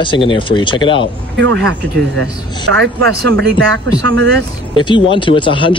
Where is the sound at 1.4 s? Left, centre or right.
Right.